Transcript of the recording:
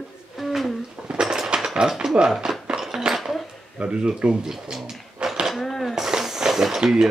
Hast du wat? Dat is doch dunkelbraun. Dat sieht ja.